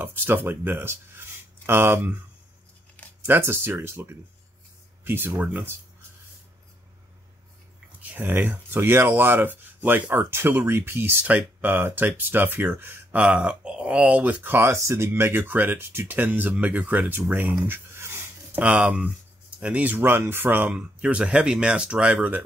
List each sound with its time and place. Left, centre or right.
0.0 s speech: right
3.3 s speech: right
8.0 s speech: right
13.2 s speech: centre
17.3 s a sound: right
18.6 s speech: centre
20.7 s speech: centre